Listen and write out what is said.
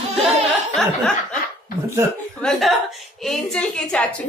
मतलब एंजल के चाचू।